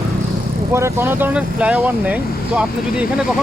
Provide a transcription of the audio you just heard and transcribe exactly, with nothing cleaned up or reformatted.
উপরে কোনো ধরনের ফ্লাইওভার নেই। তো আপনি যদি এখানে কখনো